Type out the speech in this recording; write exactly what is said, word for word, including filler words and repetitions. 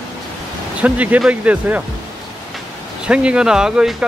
천지개벽이 돼서요. 생긴 거는 악어입.